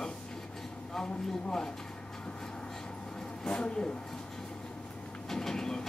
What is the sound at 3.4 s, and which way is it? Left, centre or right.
Speech, centre.